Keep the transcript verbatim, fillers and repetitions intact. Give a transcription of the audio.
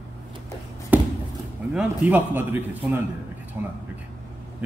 그러면 deep half guard를 이렇게 전환돼요. 이렇게 전환, 이렇게.